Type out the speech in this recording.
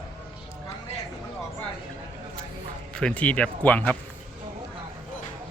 พื้นที่แบบกว้างครับ